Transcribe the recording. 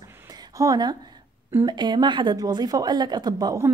هنا ما حدد الوظيفة وقال لك أطباء، وهم.